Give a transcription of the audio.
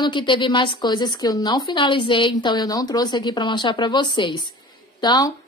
Que teve mais coisas que eu não finalizei, então eu não trouxe aqui para mostrar para vocês. Então,